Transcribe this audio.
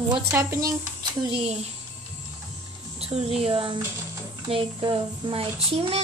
What's happening to the my achievement?